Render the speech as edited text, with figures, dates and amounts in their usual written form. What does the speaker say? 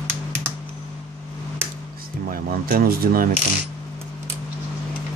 Снимаем антенну с динамиком.